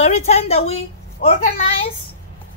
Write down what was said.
Every time that we organize